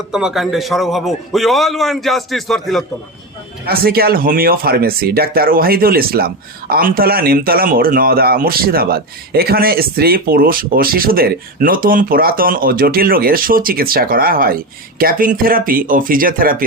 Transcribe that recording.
তিলোত্তমা কাণ্ডে সরব হব। We all want justice for Tilottama. Classical homeo pharmacy, doctor Wahidul Islam, Amtala Nimtala মোড়, নওদা, মুর্শিদাবাদ। এখানে স্ত্রী, পুরুষ ও শিশুদের নতুন, পুরাতন ও জটিল রোগের সুচিকিৎসা করা হয়। ক্যাপিং থেরাপি ও ফিজিওথেরাপি।